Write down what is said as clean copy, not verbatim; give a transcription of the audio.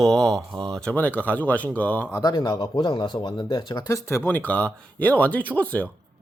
저번에 거 가지고 가신 거 아다리나가 고장 나서 왔는데 제가 테스트 해보니까 얘는 완전히 죽었어요.